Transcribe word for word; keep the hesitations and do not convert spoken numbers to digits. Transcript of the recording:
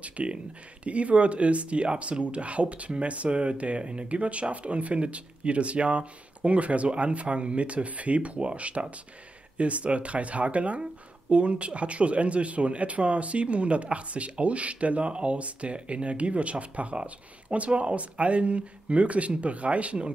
Gehen. Die E-World ist die absolute Hauptmesse der Energiewirtschaft und findet jedes Jahr ungefähr so Anfang, Mitte Februar statt. Ist äh, drei Tage lang und hat schlussendlich so in etwa siebenhundertachtzig Aussteller aus der Energiewirtschaft parat. Und zwar aus allen möglichen Bereichen und